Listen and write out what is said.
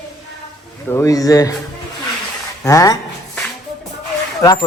তো ওই যে, হ্যাঁ রাখো।